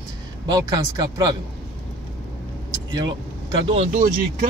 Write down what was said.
balkanska pravila. Jer kad on dođe i